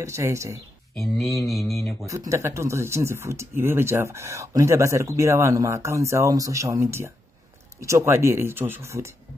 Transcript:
Chaiye chaiye. Inini. Futi ndakatonzwa zvichinzi futi iwewe Java unoita basa rekubira vanhu maaccounts avo musocial media. Ichokwadi here ichocho futi?